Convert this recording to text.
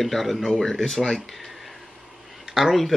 Out of nowhere. It's like, I don't even